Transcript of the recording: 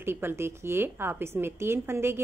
Multiple देखिए आप इसमें 3 फंदे।